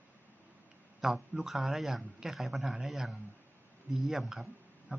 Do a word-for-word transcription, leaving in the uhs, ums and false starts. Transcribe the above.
ตอบลูกค้าได้อย่างแก้ไขปัญหาได้อย่าง ดีเยี่ยมครับ